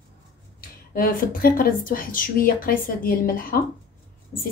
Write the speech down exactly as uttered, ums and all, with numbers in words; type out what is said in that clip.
في الدقيق راه زدت واحد شوية قريصه ديال الملحة. نسيت.